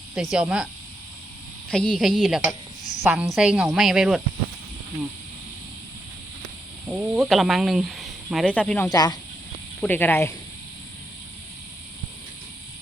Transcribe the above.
แต่สิเอามา ขยี้ขยี้แล้วก็ฝังใส่เหง้าไม้ไว้โลด โอ้ย กะละมังหนึ่ง มาเด้อจ้าพี่น้องจ้า ผู้ใดก็ได้